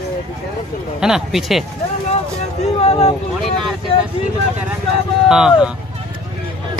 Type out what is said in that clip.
है ना, पीछे। हाँ हाँ।